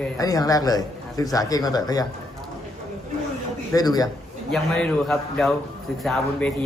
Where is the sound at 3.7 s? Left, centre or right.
Centre.